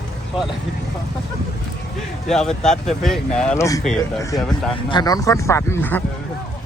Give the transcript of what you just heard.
เพราะอะไร อย่าเอาไปตัดแต่เพลงนะลงเพจเดี๋ยวเสียมันดังนะ ถนนคนฝัน